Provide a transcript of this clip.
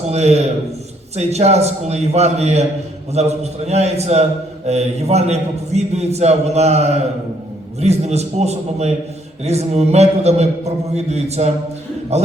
Коли в цей час, коли Євангеліє вона розпространяється, Євангеліє проповідується, вона різними способами, різними методами проповідується. Але